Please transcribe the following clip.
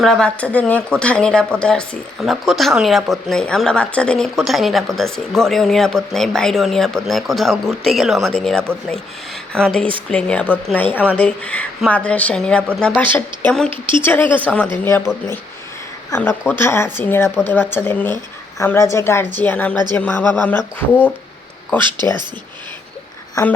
আমরা বাচ্চাদের নিয়ে কোথায় নিরাপদে আছি? আমরা কোথাও নিরাপদ নেই। আমরা বাচ্চাদের নিয়ে কোথায় নিরাপদ আছি? ঘরেও নিরাপদ নেই, বাইরেও নিরাপদ নেই, কোথাও ঘুরতে গেলেও আমাদের নিরাপদ নেই। আমাদের স্কুলে নিরাপদ নাই, আমাদের মাদ্রাসায় নিরাপদ নাই, বাসার এমনকি টিচারের কাছেও আমাদের নিরাপদ নেই। আমরা কোথায় আছি নিরাপদে বাচ্চাদের নিয়ে? আমরা যে গার্জিয়ান, আমরা যে মা বাবা, আমরা খুব কষ্টে আছি। আমরা।